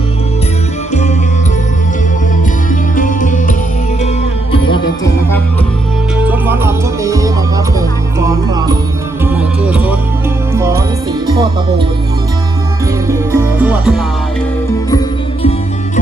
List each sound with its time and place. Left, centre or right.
2.9 s music: left
4.7 s music: centre
6.2 s music: centre
13.1 s music: centre